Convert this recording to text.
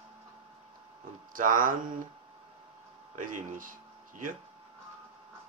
Und dann, weiß ich nicht, hier?